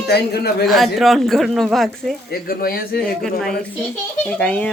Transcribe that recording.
ત્રણ ઘરના ભેગા છે. આ ત્રણ ઘરનો ભાગ છે. એક ઘરનો અહીંયા છે, એક ઘરનો અહીંયા છે, એક અહીંયા.